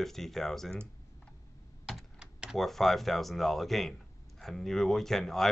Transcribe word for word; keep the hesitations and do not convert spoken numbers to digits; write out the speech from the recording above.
fifty thousand or five thousand dollar gain. And you can, I.